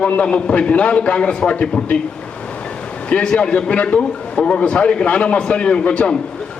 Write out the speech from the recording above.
130 దినాలు కాంగ్రెస్ పార్టీ పుట్టి కేసీఆర్ చెప్పినట్టు ఒక్కొక్కసారి జ్ఞానం వస్తుంది, మేము కొంచెం.